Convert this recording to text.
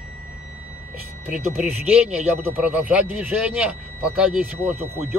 Предупреждение, я буду продолжать движение, пока весь воздух уйдет.